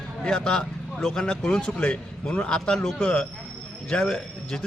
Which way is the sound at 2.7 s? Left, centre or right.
Centre.